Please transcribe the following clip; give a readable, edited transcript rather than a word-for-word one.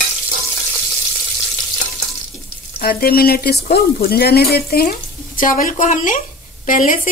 आधे मिनट इसको भुन जाने देते हैं। चावल को हमने पहले से